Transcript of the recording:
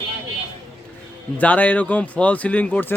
যারা এরকম ফল সিলিং করছেন।